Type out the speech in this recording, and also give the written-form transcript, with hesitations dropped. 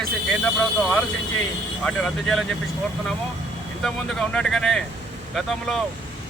కేంద్ర ప్రభుత్వం ఆలోచించి వాటిని రద్దు చేయాలని చెప్పేసి కోరుతున్నాము. ఇంత ముందుగా ఉన్నట్టుగానే గతంలో